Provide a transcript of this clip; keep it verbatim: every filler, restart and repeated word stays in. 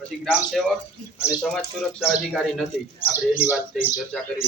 પછી ગ્રામ સેવક અને સમાજ સુરક્ષા અધિકારી નથી, આપણે એની વાત થઈ, ચર્ચા કરી.